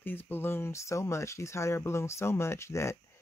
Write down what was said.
These balloons so much, these hot air balloons so much, that